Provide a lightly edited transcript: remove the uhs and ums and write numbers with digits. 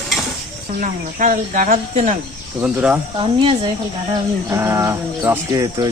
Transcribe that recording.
না, কারণ গাড়া দিতে না। তো বন্ধুরা, তখন নিয়ে যায়, এখন গাড়া। তো আজকে তো।